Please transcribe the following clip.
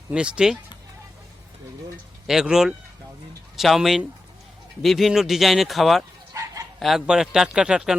মিষ্টি, egg roll, chowmein, বিভিন্ন ডিজাইনের খাবার, একবারে টাটকা টাটকা।